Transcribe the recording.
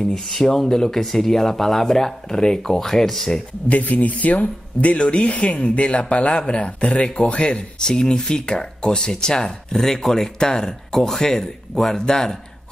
Definición de lo que sería la palabra recogerse. Definición del origen de la palabra recoger. Significa cosechar, recolectar, coger, guardar,